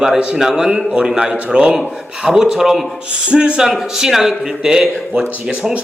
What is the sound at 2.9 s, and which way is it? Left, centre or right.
Speech, right.